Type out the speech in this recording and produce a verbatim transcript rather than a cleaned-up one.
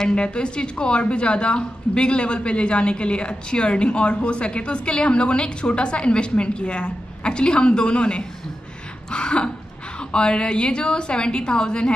है, तो इस चीज़ को और भी ज़्यादा बिग लेवल पे ले जाने के लिए अच्छी अर्निंग और हो सके तो उसके लिए हम लोगों ने एक छोटा सा इन्वेस्टमेंट किया है, एक्चुअली हम दोनों ने। और ये जो सेवेंटी थाउजेंड है।